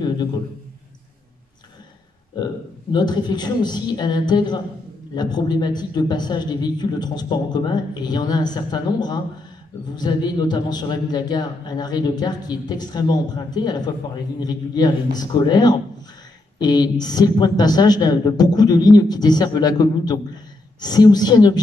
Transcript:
De Gaulle. Notre réflexion aussi, elle intègre la problématique de passage des véhicules de transport en commun, et il y en a un certain nombre, hein. Vous avez notamment sur l'avenue de la Gare un arrêt de car qui est extrêmement emprunté, à la fois par les lignes régulières et les lignes scolaires, et c'est le point de passage de beaucoup de lignes qui desservent la commune. Donc c'est aussi un objet.